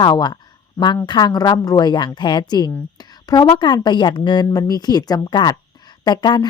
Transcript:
เราอะมั่งคั่งร่ำรวยอย่างแท้จริง เพราะว่าการประหยัดเงินมันมีขีดจำกัด แต่การ